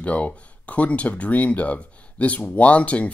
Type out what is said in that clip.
Ago couldn't have dreamed of, this wanting.